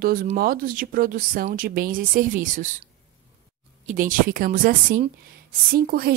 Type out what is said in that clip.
Dos modos de produção de bens e serviços. Identificamos assim cinco